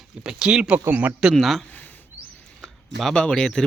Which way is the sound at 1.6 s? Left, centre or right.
Left.